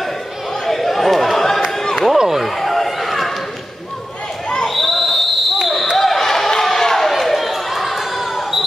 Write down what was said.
Gol. Gol.